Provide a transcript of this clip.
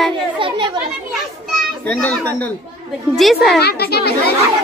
Candle, candle. Ji sir.